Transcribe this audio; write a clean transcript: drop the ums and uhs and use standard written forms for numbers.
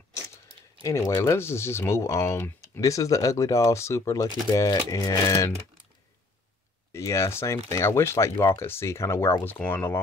Anyway, let's just move on. This is the Uglydolls Super Lucky Bat, and yeah, same thing. I wish like you all could see kind of where I was going along.